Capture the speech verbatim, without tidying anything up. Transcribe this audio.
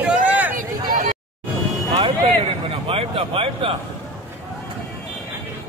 Five. Five. Five.